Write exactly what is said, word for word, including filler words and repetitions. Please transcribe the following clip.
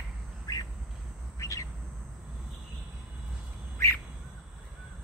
(no speech)